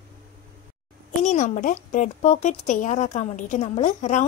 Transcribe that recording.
ഇനി നമ്മുടെ bread pocket തയ്യാറാക്കാൻ വേണ്ടിയിട്ട് നമ്മൾ റൗണ്ട്